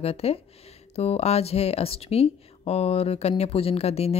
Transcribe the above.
स्वागत है। तो आज है अष्टमी और कन्या पूजन का दिन है।